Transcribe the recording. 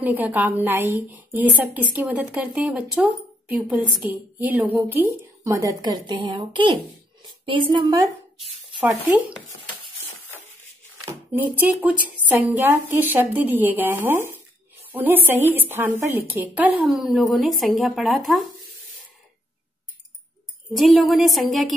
का काम, नाई, ये सब किसकी मदद करते हैं बच्चों? पीपल्स की, ये लोगों की मदद करते हैं। Okay, page number 40। नीचे कुछ संज्ञा के शब्द दिए गए हैं, उन्हें सही स्थान पर लिखिए। कल हम लोगों ने संज्ञा पढ़ा था। जिन लोगों ने संज्ञा की